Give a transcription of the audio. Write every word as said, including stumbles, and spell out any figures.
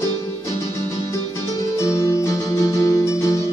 (no speech)